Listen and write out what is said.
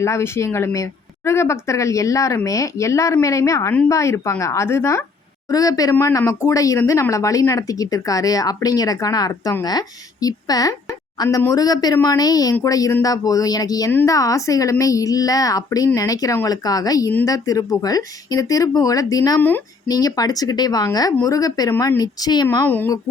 எல்லா விஷயங்களுமே. முருக பக்தர்கள் எல்லாருமே எல்லார் மேலேயுமே அன்பாக இருப்பாங்க. அதுதான் முருகப்பெருமான் நம்ம கூட இருந்து நம்மளை வழி நடத்திக்கிட்டு இருக்காரு அப்படிங்கிறக்கான அர்த்தங்க. இப்போ அந்த முருகப்பெருமானே என் கூட இருந்தால் போதும், எனக்கு எந்த ஆசைகளுமே இல்லை அப்படின்னு நினைக்கிறவங்களுக்காக இந்த திருப்புகழ். இந்த திருப்புகழை தினமும் நீங்கள் படிச்சுக்கிட்டே வாங்க. முருகப்பெருமான் நிச்சயமாக உங்கள்